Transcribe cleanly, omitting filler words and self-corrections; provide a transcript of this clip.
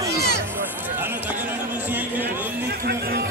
Ana takalarimiz yengil 50 kilo.